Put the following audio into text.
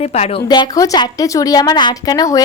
পারো। দেখো চারটে চুড়ি আমার আটকানো হয়ে।